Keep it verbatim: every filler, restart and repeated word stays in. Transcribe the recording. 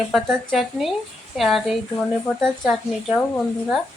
পাতার চাটনি। আর এই ধনে পাতার চাটনিটাও বন্ধুরা।